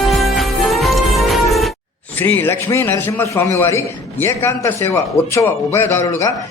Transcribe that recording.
శ్రీ లక్ష్మీ నరసింహస్వామివారి ఏకాంత సేవ ఉత్సవ ఉభయదారులుగా.